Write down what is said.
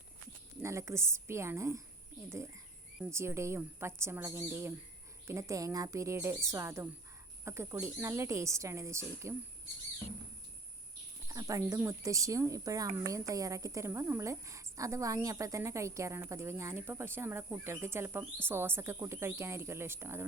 നല്ല ക്രിസ്പിയാണ് ഇത്. ഇഞ്ചിയുടെയും പച്ചമുളകിന്റെയും പിന്നെ തേങ്ങാപ്പീരയുടെ സ്വാദും ഒക്കെ കൂടി നല്ല ടേസ്റ്റാണിത് ശരിക്കും. പണ്ട് മുത്തശ്ശിയും ഇപ്പോഴും അമ്മയും തയ്യാറാക്കി തരുമ്പോൾ നമ്മൾ അത് വാങ്ങി അപ്പോൾ തന്നെ കഴിക്കാറാണ് പതിവ്. ഞാനിപ്പോൾ പക്ഷേ നമ്മുടെ കുട്ടികൾക്ക് ചിലപ്പം സോസൊക്കെ കൂട്ടി കഴിക്കാനായിരിക്കുമല്ലോ ഇഷ്ടം. അതുകൊണ്ട്.